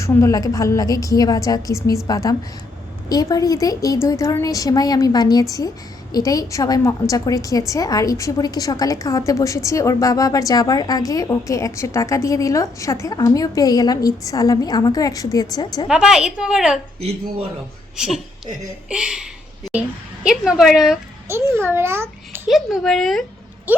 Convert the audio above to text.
সুন্দর লাগে, ভালো লাগে। ঘিয়ে ভাজা কিশমিশ বাদাম। এবার ঈদে এই দুই ধরনের সেমাই আমি বানিয়েছি, এটাই সবাই মজা করে খেয়েছে। আর ইপসি বুড়িকে সকালে খাওয়াতে বসেছি, ওর বাবা আবার যাবার আগে ওকে 100 টাকা দিয়ে দিল, সাথে আমিও পেয়ে গেলাম ঈদ সালামি, আমাকেও 100 দিয়েছে। বাবা ঈদ মোবারক। ঈদ মুবারক। ঈদ মোবারক। ঈদ মোবারক। ঈদ মোবারক।